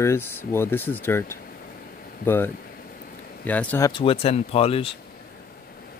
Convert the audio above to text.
Well, this is dirt, but yeah, I still have to wet sand and polish.